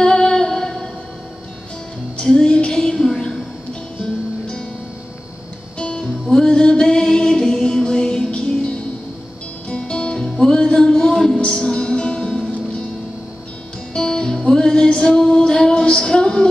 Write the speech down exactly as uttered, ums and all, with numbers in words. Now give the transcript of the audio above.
Till you came around. Would the baby wake you? Would the morning sun? Would this old house crumble?